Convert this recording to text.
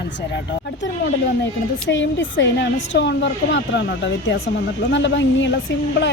കാണിച്ചു തരാം കേട്ടോ. അടുത്തൊരു മോഡൽ വന്നേക്കുന്നത് സെയിം ഡിസൈനാണ്, സ്റ്റോൺ വർക്ക് മാത്രമാണ് കേട്ടോ വ്യത്യാസം വന്നിട്ടുള്ളത്. നല്ല ഭംഗിയുള്ള സിമ്പിൾ.